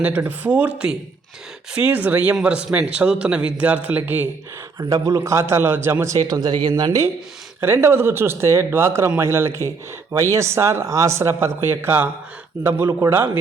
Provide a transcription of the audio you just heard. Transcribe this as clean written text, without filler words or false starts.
అనేటువంటి పూర్తి fee reimbursement చదువుతున్న విద్యార్థులకి డబ్బులు ఖాతాలో జమ చేయటం జరిగిందండి. రెండవదిగా చూస్తే డ్వాక్రా మహిళలకి వైఎస్ఆర్ ఆసరా పథకం యొక్క డబ్బులు కూడా.